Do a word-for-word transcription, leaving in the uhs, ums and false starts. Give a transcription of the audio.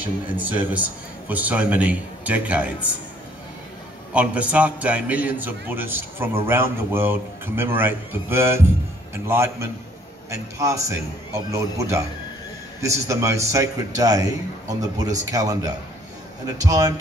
And service for so many decades. On Vesak Day, millions of Buddhists from around the world commemorate the birth, enlightenment, and passing of Lord Buddha. This is the most sacred day on the Buddhist calendar and a time.